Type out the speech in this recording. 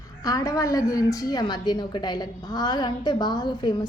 ఆడవాళ్ళ గురించి ఆ మధ్యన ఒక డైలాగ్ బాగా అంటే బాగా ఫేమస్.